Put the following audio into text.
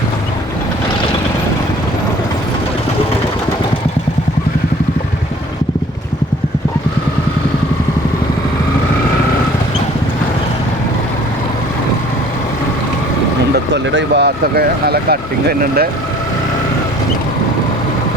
മുണ്ടത്തൊല്ലിയുടെ ഈ ഭാഗത്തൊക്കെ നല്ല കട്ടിങ് വരുന്നുണ്ട്.